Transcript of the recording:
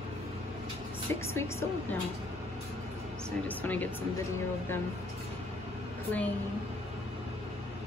6 weeks old now. So I just want to get some video of them playing.